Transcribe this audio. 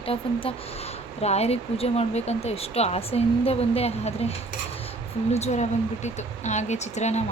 Of ಅಂತ ರಾಯರಿಗೆ ಪೂಜೆ ಮಾಡಬೇಕಂತ ಎಷ್ಟು ಆಸೆಯಿಂದ ಬಂದೆ, ಆದರೆ ಫುಲ್ಲು ಜ್ವರ ಬಂದುಬಿಟ್ಟಿತ್ತು. ಹಾಗೆ ಚಿತ್ರಾನ್ನ.